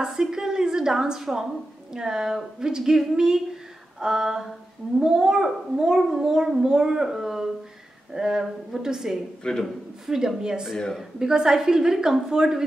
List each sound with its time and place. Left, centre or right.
0.0 s a woman's voice: centre
9.5 s a man's voice: left
10.0 s a woman's voice: centre